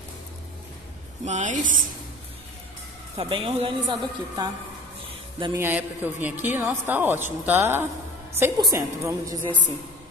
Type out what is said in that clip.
Mas tá bem organizado aqui, tá? Da minha época que eu vim aqui, nossa, tá ótimo, tá 100%, vamos dizer assim.